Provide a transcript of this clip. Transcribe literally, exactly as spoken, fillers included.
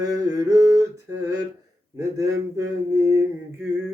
öter, neden benim gülüm?